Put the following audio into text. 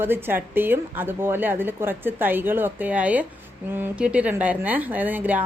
ചട്ടിയും അതുപോലെ അതിൽ കുറച്ച് തൈകളും ഒക്കെയായി കിട്ടിയിട്ടുണ്ടായിരുന്നേ. അതായത് ഞാൻ